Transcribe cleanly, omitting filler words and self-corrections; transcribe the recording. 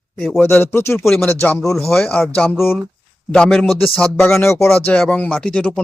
এই ওয়েদারে প্রচুর পরিমাণে জামরুল হয়। আর জামরুল ড্রামের মধ্যে ছাদ বাগানেও করা যায় এবং মাটিতে রোপণ।